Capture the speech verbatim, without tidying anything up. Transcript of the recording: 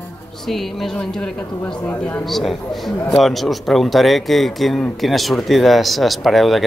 Sí, més o menys jo crec que tu ho has dit ja, no? Sí. Doncs us preguntaré qui, quin, quines sortides espereu d'aquest.